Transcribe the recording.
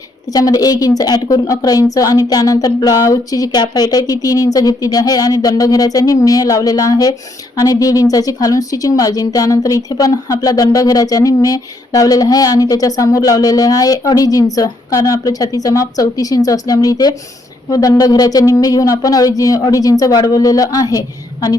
त्याच्यामध्ये 1 inch add करून 11 inch आणि त्यानंतर ब्लाऊजची जी कॅप हाईट आहे ती 3 इंच घेतलेली आहे आणि दंडघेराच्या निम्मे लावलेला आहे आणि 1.5 इंचाची खालून स्टिचिंग मार्जिन. त्यानंतर इथे पण आपला दंडघेराच्या निम्मे लावलेला आहे आणि त्याच्या समोर लावलेले आहे 2.5 इंच, कारण आपलं छातीचं माप 34 इंच असल्यामुळे इथे दंडघेराच्या निम्मे घेऊन आपण 2.5 इंच वाढवलेलं आहे. आणि.